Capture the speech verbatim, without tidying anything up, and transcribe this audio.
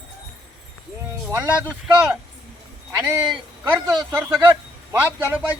अं, वल्ला दुष्काळ आणि कर्ज सरसकट माफ झालं पाहिजे.